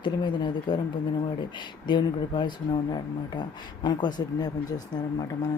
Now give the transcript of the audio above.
మీద అధికారం పొందినవాడే దేవుని కూడా పాల్గొన్న ఉన్నాడు అనమాట. మన కోసం విజ్ఞాపన చేస్తున్నారనమాట. మన.